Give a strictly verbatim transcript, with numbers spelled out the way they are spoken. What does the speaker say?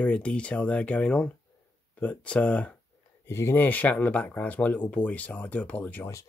Detail there going on, but uh, if you can hear shouting in the background, it's my little boy, so I do apologise.